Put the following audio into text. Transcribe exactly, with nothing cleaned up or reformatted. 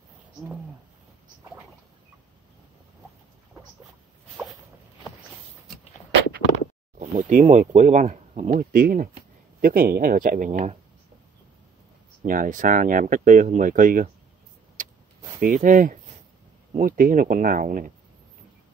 Còn mỗi tí mồi cuối các bác này, mỗi tí này. Tiếc cái nhỉ, giờ chạy về nhà. Nhà này xa, nhà em cách đây hơn mười cây cơ. Phí thế. Mỗi tí là con nào này.